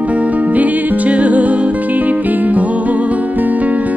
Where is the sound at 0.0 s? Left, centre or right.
Right.